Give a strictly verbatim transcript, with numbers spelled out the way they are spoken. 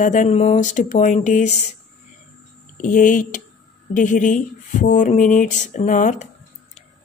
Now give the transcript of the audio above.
Southernmost point is eight degree four minutes north.